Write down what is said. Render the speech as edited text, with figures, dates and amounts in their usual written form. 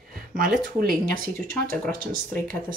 ማለት ሁሌ እኛ ሴቶች አሁን ፀጉራችን straight።